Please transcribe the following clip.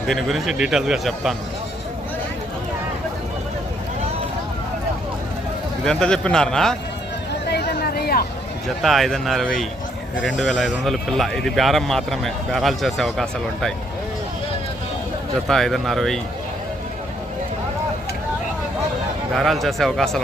దీని గురించి డీటెయిల్స్గా చెప్తాను. ఇది ఎంత చెప్పినారనా? జత 5,500, 2500 పిల్ల. ఇది బేరం మాత్రమే, బేరాలు చేసే అవకాశాలు ఉంటాయి. జత 5,500, బేరాలు చేసే అవకాశాలు.